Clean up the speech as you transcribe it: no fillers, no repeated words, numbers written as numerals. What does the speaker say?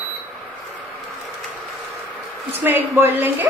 इसमें एक बॉईल लेंगे।